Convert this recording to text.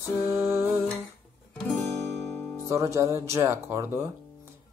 Sonra gəlir C akordu.